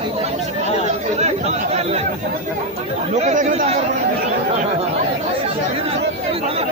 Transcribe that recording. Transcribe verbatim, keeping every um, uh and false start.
लोक।